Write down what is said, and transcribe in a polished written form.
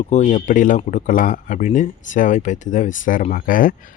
எப்படியெல்லாம் கொடுக்கலாம் அப்படின்னு சேவை பற்றி தான் விஸ்தாரமாக.